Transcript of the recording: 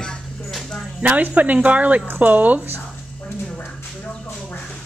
Now he's putting in garlic cloves. What do you mean around? We don't go around.